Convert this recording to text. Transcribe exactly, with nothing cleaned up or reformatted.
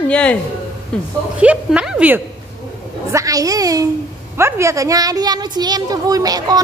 Nhỉ. Khiếp lắm việc. Dại ấy. Vất việc ở nhà đi ăn với chị em cho vui mẹ con.